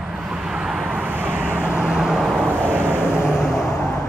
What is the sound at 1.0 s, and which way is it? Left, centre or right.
Vehicle, right.